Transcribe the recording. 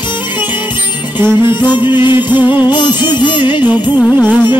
Με το γλυκό σου γέλιο που με